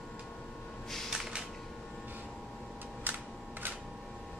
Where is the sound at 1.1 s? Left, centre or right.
Centre.